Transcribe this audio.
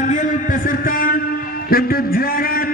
Panggil peserta untuk juara.